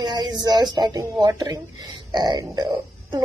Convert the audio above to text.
Eyes are starting watering and.